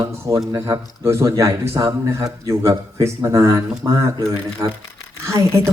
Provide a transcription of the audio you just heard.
างคนนะครับ โดยส่วนใหญ่ด้วยซ้ำนะครับ อยู่กับคริสมานานมาก ๆ เลยนะครับ はい。